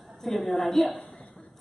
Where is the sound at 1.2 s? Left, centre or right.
Left.